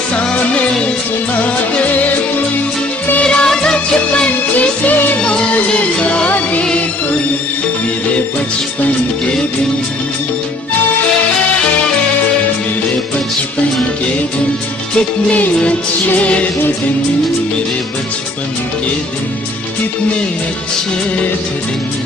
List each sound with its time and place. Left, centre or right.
0.1 s music: left
3.3 s music: centre
4.3 s music: left
5.2 s music: centre
15.0 s music: left